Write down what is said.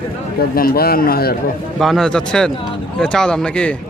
তোর দাম 52,000 গো। 52,000 চাচ্ছেন? এটা চা দাম নাকি?